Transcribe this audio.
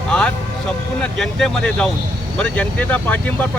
आज संपूर्ण जनतेमध्ये जाऊन, बरं, जनतेचा पाठिंबा.